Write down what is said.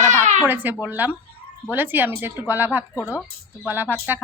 ভাত করেছে, বলেছি আমি যে একটু গলা ভাত করো, তো গলা ভাতটা।